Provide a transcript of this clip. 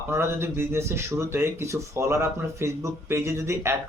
আপনারা যদি বিজনেসের শুরুতে কিছু ফলোয়ার আপনার ফেসবুক পেজে যদি অ্যাড